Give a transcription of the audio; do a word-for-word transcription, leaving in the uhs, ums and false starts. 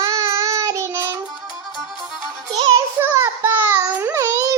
மாறினேன். இயேசு அப்பா உம்மை.